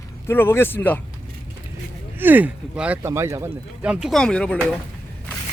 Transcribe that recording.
둘러보겠습니다. 와했다, 많이 잡았네. 야, 한번 뚜껑 한번 열어볼래요?